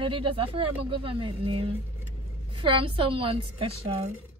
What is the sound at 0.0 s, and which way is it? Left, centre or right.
Speech, centre.